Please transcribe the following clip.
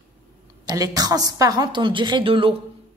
Elle est transparente, on dirait de l'eau.